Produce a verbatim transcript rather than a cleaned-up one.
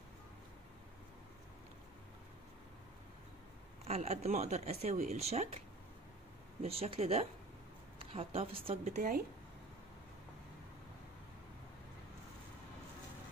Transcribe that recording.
على قد ما أقدر اساوي الشكل بالشكل ده. هحطها في الصاج بتاعي.